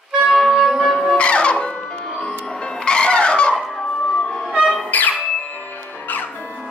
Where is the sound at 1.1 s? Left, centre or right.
Left.